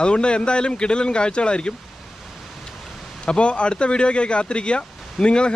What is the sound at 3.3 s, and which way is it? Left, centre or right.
Speech, left.